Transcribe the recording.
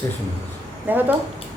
দেখো তো।